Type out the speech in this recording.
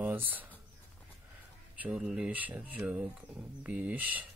40 যোগ 20।